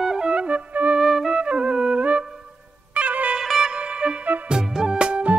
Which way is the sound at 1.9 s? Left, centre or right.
Right.